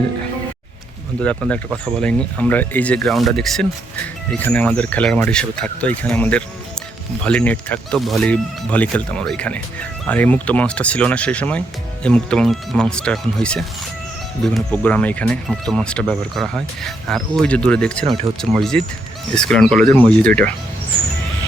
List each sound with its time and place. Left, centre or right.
1.2 s speech: centre
18.0 s speech: right
18.5 s speech: centre